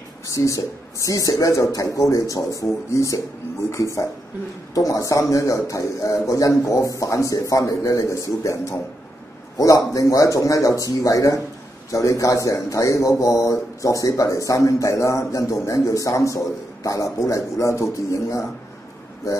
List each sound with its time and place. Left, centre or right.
0.3 s speech: left
9.9 s speech: left